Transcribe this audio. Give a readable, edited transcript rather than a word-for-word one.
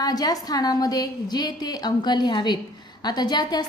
ज्या स्थानामध्ये जे ते अंक लिहावेत. आता ज्या त्या.